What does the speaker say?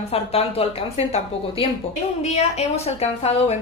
Alcanzar tanto alcance en tan poco tiempo. En un día hemos alcanzado